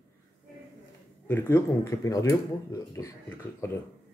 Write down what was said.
Irkı yok mu bu köpeğin? Adı yok mu? Dur, ırkı adı.